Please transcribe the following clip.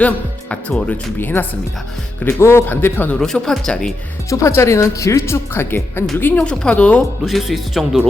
아트월을 준비해놨습니다. 그리고 반대편으로 소파자리는 길쭉하게 한 6인용 소파도 놓으실 수 있을 정도로.